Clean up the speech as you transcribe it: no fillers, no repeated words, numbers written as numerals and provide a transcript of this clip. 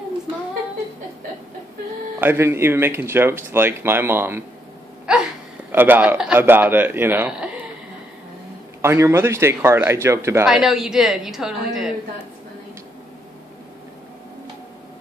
Mom. I've been even making jokes to like my mom about it, you know. On your Mother's Day card, I joked about it. I know you did. You totally did. That's funny.